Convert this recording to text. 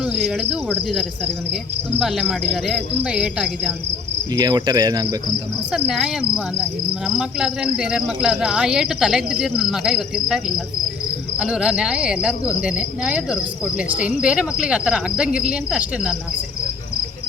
ಎಳೆದು ಹೊಡೆದಿದ್ದಾರೆ ಸರ್ ಇವನಿಗೆ. ತುಂಬ ಹಲ್ಲೆ ಮಾಡಿದ್ದಾರೆ, ತುಂಬ ಏಟಾಗಿದೆ ಅವನಿಗೆ. ಈಗ ಒಟ್ಟಾರೆ ಏನಾಗಬೇಕು ಅಂತ? ಸರ್, ನ್ಯಾಯ ನಮ್ಮ ಮಕ್ಕಳಾದ್ರೆ ಬೇರೆಯವ್ರ ಮಕ್ಕಳಾದ್ರೆ ಆ ಏಟು ತಲೆಗೆ ಬಿದ್ದಿದ್ರೆ ನನ್ನ ಮಗ ಇವತ್ತು ಇರ್ತಾ ಇರಲಿಲ್ಲ ಅಲ್ವರ? ನ್ಯಾಯ ಎಲ್ಲರಿಗೂ ಒಂದೇನೆ, ನ್ಯಾಯ ದೊರಕಿಸ್ಕೊಡ್ಲಿ ಅಷ್ಟೇ. ಇನ್ನು ಬೇರೆ ಮಕ್ಳಿಗೆ ಆ ಥರ ಆಗ್ದಂಗೆ ಇರಲಿ ಅಂತ ಅಷ್ಟೇ ನನ್ನ ಆಸೆ.